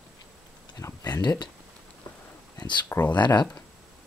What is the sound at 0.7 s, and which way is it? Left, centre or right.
Speech, left.